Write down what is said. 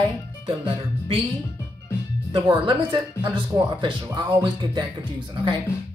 The letter B, the word limited underscore official. I always get that confusing, okay?